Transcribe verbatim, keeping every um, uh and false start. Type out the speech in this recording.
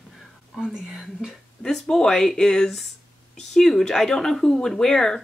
On the end. This boy is huge. I don't know who would wear